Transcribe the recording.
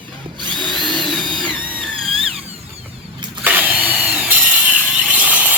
(no speech)